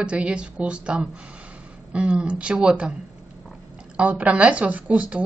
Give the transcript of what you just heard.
Есть вкус там чего-то. А вот прям, знаете, вот вкус.